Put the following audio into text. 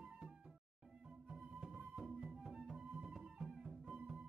(no speech)